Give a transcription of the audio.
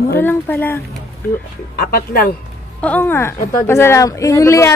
Mura lang pala. Apat lang. Oo nga. Ito, Pasalamat. Yung huli.